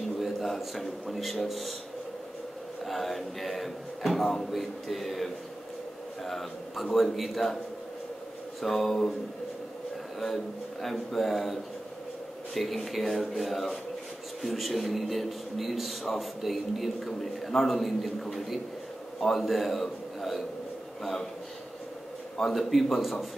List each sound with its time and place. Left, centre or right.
0.2 s a man's voice: centre
2.8 s a man's voice: centre
8.5 s a man's voice: centre
10.2 s a man's voice: centre
12.5 s a man's voice: centre
22.4 s a man's voice: centre